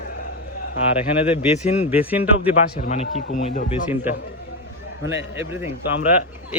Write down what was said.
আর এখানে যে বেসিনটা অব্দি বাঁশের, মানে কি কমই দাও বেসিনটা, মানে এভরিথিং। তো আমরা।